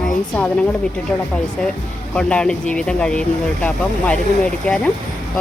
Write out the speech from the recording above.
ഈ സാധനങ്ങൾ വിറ്റിട്ടുള്ള പൈസ കൊണ്ടാണ് ജീവിതം കഴിയുന്നത് കേട്ടോ. അപ്പം മരുന്ന് മേടിക്കാനും.